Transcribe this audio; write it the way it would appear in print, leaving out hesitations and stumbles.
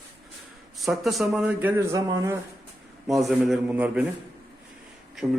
Sakla zamanı gelir zamanı malzemelerim bunlar benim. Kömür.